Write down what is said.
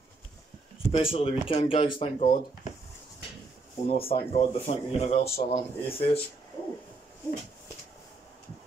It's basically the weekend, guys, thank God. Well, no thank God, but thank the universe, I'm an atheist.